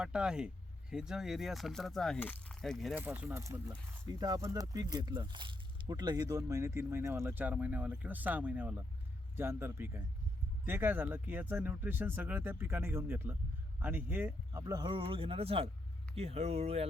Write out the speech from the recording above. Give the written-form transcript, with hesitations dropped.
वाटा आहे, हे जो एरिया संत्र्याचा आहे, ह्या घेऱ्यापासून आतमधला, इथं आपण जर पीक घेतलं कुठलंही, 2 महिने, 3 महिन्यावाला, 4 महिन्यावाला किंवा 6 महिन्यावाला जे आंतरपीक आहे, ते काय झालं की याचं न्यूट्रिशन सगळं त्या पिकाने घेऊन घेतलं आणि हे आपलं हळूहळू घेणारं झाड की हळूहळू याला.